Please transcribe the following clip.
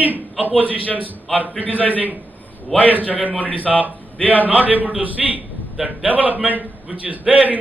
Oppositions are criticizing YS Jagan Mohan Reddy Saab. They are not able to see the development which is there in.